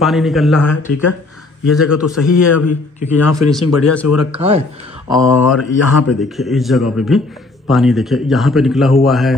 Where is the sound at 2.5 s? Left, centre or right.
Left.